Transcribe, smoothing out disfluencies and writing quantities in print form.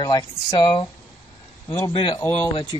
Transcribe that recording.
Like so. A little bit of oil that you